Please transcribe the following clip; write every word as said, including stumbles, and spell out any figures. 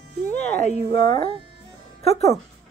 Yeah, you are. Coco.